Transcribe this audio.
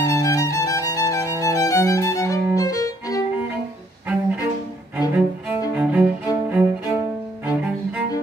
(no speech)